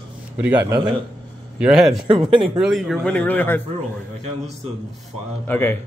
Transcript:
What do you got? Nothing? You're ahead. You're winning really hard. I'm free rolling. I can't lose to 5. Okay.